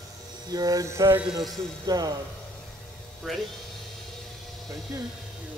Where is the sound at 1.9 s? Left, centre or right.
Right.